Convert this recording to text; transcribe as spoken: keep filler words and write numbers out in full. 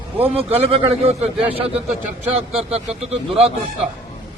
ಕೋಮು ಗಲಭೆಗಳಿಗೆ ಇವತ್ತು ದೇಶಾದ್ಯಂತ ಚರ್ಚೆ ಆಗ್ತಾ ಇರ್ತಕ್ಕಂಥದ್ದು ದುರಾದೃಷ್ಟ.